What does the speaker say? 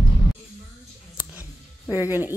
We're gonna